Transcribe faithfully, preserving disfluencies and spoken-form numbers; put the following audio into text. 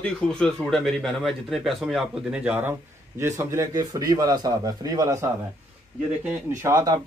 ही खूबसूरत सूट है मेरी बहनों, मैं जितने पैसों में आपको देने जा रहा हूँ ये समझ लें कि फ्री वाला हिसाब है, फ्री वाला हिसाब है। ये देखें निशात आप।